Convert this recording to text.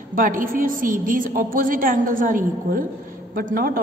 But if you see, these opposite angles are equal, but not